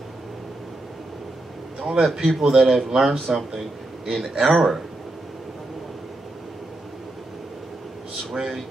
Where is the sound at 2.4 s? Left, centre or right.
Centre.